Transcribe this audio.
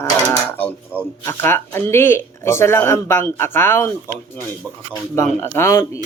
Account, account. Hindi, isa lang ang bank account. Account nga eh, bank account. Bank account.